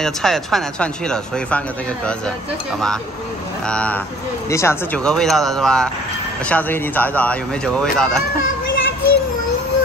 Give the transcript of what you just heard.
那个菜串来串去的，所以放个这个格子，好吗？啊，你想吃九个味道的是吧？我下次给你找一找啊，有没有九个味道的？